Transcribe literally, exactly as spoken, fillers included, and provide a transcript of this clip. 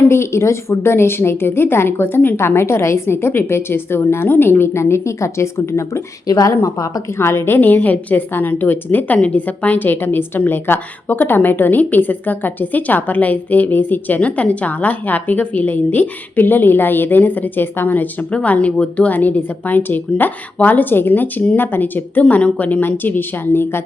అండి, ఈరోజు food donation అయితే ఉంది. దానికోసం నేను టమాటో రైస్ని అయితే ప్రిపేర్ చేస్తూ ఉన్నాను. నేను వీటిని అన్నింటినీ కట్ చేసుకుంటున్నప్పుడు ఇవాళ మా పాపకి హాలిడే, నేను హెల్ప్ చేస్తానంటూ వచ్చింది. తను డిసప్పాయింట్ చేయటం ఇష్టం లేక ఒక టమాటోని పీసెస్గా కట్ చేసి చాపర్లో అయితే వేసి ఇచ్చాను. తను చాలా హ్యాపీగా ఫీల్ అయింది. పిల్లలు ఇలా ఏదైనా సరే చేస్తామని వచ్చినప్పుడు వాళ్ళని వద్దు అని డిసప్పాయింట్ చేయకుండా వాళ్ళు చేయగలిగిన చిన్న పని చెప్తూ మనం కొన్ని మంచి విషయాల్ని.